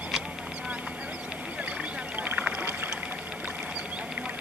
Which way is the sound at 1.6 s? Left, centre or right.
Right.